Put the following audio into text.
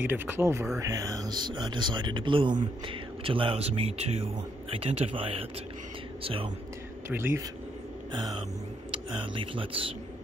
Native clover has decided to bloom, which allows me to identify it. So, three leaflets.